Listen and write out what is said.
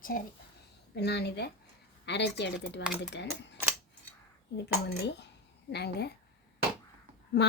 சரி, இப்போ நான் இதை அரைச்சி எடுத்துகிட்டு வந்துட்டேன். இதுக்கு முந்தி நாங்கள்.